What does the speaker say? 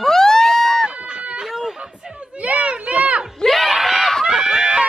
Julia! Yeah!